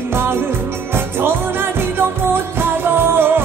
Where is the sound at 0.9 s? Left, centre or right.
Right.